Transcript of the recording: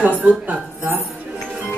Вас вот так, да.